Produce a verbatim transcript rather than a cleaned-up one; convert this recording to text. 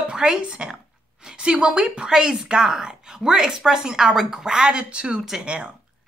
Praise him. See, when we praise God, we're expressing our gratitude to him.